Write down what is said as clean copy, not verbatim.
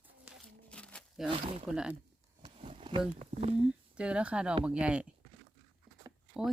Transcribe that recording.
เดี๋ยวเอาให้คนละอัน เบิ่งเจอแล้วค่ะดอกบักใหญ่